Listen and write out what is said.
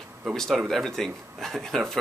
But we started with everything in our